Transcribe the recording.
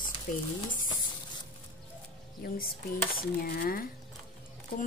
Space. Yung space niya. Kung